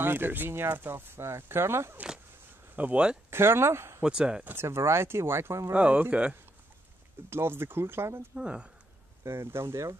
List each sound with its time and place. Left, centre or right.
0.0 s speech: right
2.7 s speech: right
3.3 s speech: right
4.0 s speech: centre
4.6 s speech: right
5.7 s speech: right
7.2 s speech: right
8.4 s speech: centre
9.2 s speech: right